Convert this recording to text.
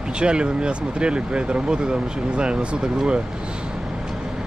Печали на меня смотрели, блядь, работы там еще, не знаю, на суток двое.